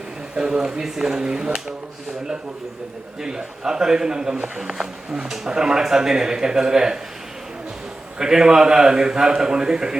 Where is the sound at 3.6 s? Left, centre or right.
Centre.